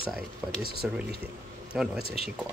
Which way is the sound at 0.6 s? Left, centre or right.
Right.